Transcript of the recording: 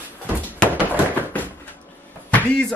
These